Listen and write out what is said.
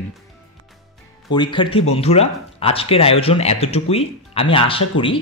পরীক্ষার্থী বন্ধুরা, আজকের আয়োজন এতটুকুই। আমি আশা করি।